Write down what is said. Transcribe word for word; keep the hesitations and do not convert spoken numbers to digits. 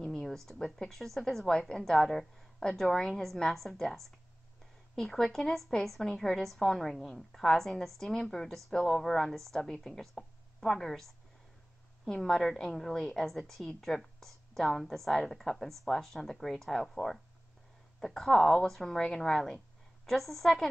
He mused, with pictures of his wife and daughter adoring his massive desk. He quickened his pace when he heard his phone ringing, causing the steaming brew to spill over on his stubby fingers. Oh, buggers, he muttered angrily as the tea dripped down the side of the cup and splashed on the gray tile floor. The call was from Reagan Riley. Just a second,